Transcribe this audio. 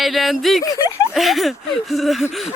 Eğlendik.